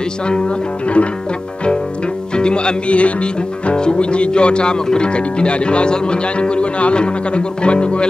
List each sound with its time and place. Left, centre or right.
0.3 s speech: left
2.3 s speech: left